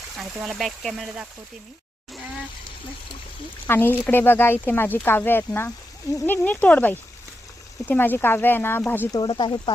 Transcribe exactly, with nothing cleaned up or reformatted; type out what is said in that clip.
आणि तुम्हाला back camera दाखवते मी. आणि इकडे बघा, इथे माझी काव्य आहेत ना, नीट नीट तोड बाई. इथे माझी काव्य आहे ना, भाजी तोडत आहेत.